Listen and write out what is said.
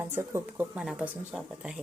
खूप खूप मनापासून स्वागत आहे.